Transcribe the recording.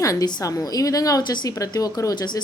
అందిస్తాము. ఈ విధంగా వచ్చేసి ప్రతి ఒక్కరూ వచ్చేసి.